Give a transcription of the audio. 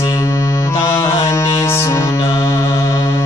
तान सुना।